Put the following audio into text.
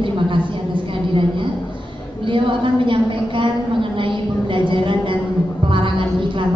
Terima kasih atas kehadirannya. Beliau akan menyampaikan mengenai pembelajaran dan pelarangan iklan.